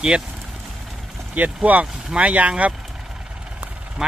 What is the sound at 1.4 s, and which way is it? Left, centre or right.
Speech, right.